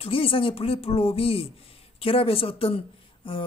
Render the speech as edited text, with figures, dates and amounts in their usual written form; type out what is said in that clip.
두 개 이상의 플립플롭이 결합해서 어떤